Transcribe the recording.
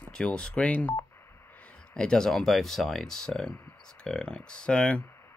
Dual screen. It does it on both sides, so let's go like so.